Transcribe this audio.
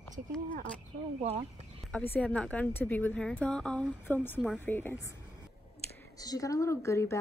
Taking her out for a walk. Obviously, I have not gotten to be with her, so I'll film some more for you guys. So she got a little goodie bag.